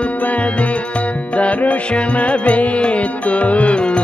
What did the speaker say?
ರೂಪದಿ ದರ್ಶನವೇತು.